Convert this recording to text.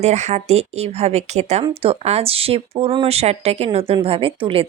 হাতে এইভাবে খেতাম। তো আজ সে পুরনো স্বাদটাকে নতুনভাবে তুলে।